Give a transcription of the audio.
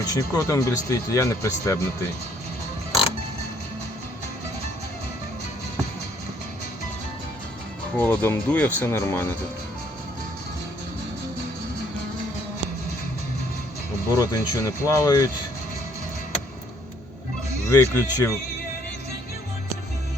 Ручнику автомобіль стоїть, я не пристебнутий. Холодом дує, все нормально тут. Обороти нічого не плавають. Виключив.